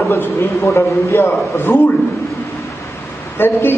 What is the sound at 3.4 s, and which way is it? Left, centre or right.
Speech, left.